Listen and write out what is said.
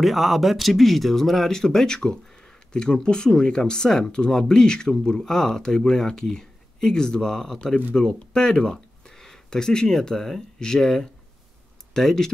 A a B přiblížíte. To znamená, když to Bčko teď posunu někam sem, to znamená blíž k tomu bodu A, tady bude nějaký x2 a tady by bylo P2, tak si všimněte, že teď, když to